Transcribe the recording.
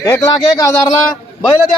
1,01,000ला बैल.